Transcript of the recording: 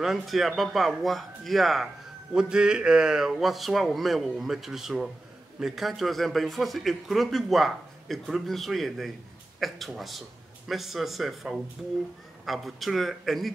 Aberanteɛ, ababaawa yi a wode wasoa wo mmɛn wɔ wo mmatiri soɔ, meka kyerɛ wo sɛ mpanyinfoɔ sɛ ekuro bi wɔ a, ekuro bi nso yɛ dɛn? Ɛtoa so. Mɛsrɛ sɛ fa wo buo, aboterɛ, ani.